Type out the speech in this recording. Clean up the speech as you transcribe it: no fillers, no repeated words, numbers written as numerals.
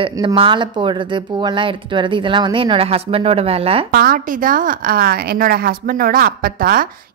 இந்த மாலை போடுறது, பூவெல்லாம் எடுத்துகிட்டு வர்றது, இதெல்லாம் வந்து என்னோட ஹஸ்பண்டோட வேலை. பாட்டி தான் என்னோட ஹஸ்பண்டோட அப்பத்தா.